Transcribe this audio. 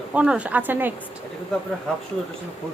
1500। আচ্ছা, নেক্সট। এটা কিন্তু আপনার হাফ শুজ, এটার সঙ্গে ফুল।